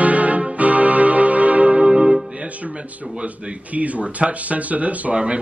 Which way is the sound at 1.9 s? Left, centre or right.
Right.